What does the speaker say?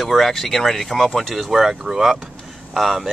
That we're actually getting ready to come up onto is where I grew up.